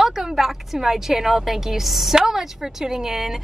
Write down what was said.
Welcome back to my channel. Thank you so much for tuning in.